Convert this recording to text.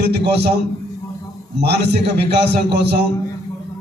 అభివృద్ధి కోసం, మానసిక వికాసం కోసం.